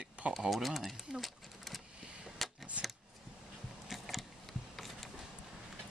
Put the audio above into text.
Pot holder, aren't they? Nope. That's